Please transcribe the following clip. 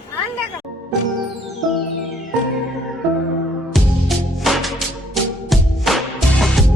आणल्या का?